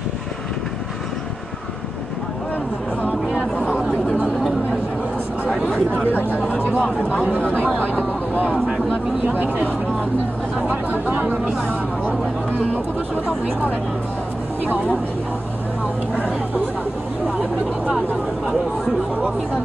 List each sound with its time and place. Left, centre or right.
5.7 s chatter: left
7.0 s speech: left
7.8 s a sound: left
8.6 s a sound: centre
9.3 s speech: right
10.7 s speech: right